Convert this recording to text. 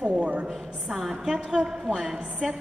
4, 104.7.